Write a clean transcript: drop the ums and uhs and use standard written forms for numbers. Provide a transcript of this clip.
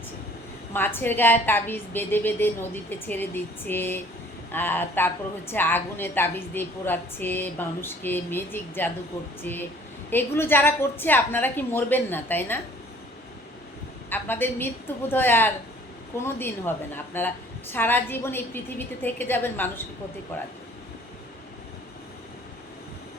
মাছের গায়ে তাবিজ বেঁধে বেঁধে নদীতে ছেড়ে দিচ্ছে, আর তারপর হচ্ছে আগুনে তাবিজ দিয়ে পোড়াচ্ছে মানুষকে, ম্যাজিক জাদু করছে। এগুলো যারা করছে আপনারা কি মরবেন না, তাই না? আপনাদের মৃত্যু বোধহয় আর কোনো দিন হবে না। আপনারা সারা জীবন এই পৃথিবীতে থেকে যাবেন মানুষকে ক্ষতি করার জন্য।